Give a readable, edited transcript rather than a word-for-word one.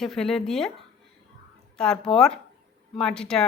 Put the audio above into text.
ফেলে দিয়ে তারপর মাটিটা।